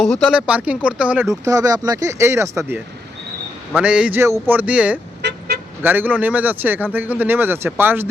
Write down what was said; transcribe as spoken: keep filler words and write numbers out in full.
বহুতলে parking করতে হলে ঢুকতে হবে আপনাকে এই রাস্তা দিয়ে, মানে এই যে উপর দিয়ে গাড়িগুলো নেমে যাচ্ছে, এখান থেকে কিন্তু নেমে যাচ্ছে পাশ।